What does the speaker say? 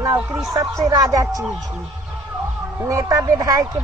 नौकरी सबसे राजा चीज है। नेता विधायक के।